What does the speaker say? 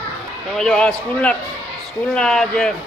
તમે જો આ સ્કૂલના જે.